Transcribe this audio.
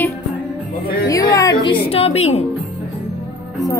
You are disturbing.